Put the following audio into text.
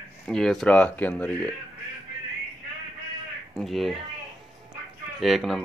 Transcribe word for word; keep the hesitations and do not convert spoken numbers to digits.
ये सुराख के अंदर ये ये एक नंबर।